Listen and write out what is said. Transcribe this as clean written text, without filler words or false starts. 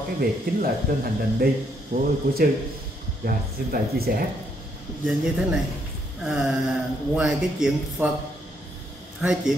Cái việc chính là trên hành trình đi của sư. Dạ, xin thầy chia sẻ. Giờ như thế này, ngoài cái chuyện Phật hay chuyện.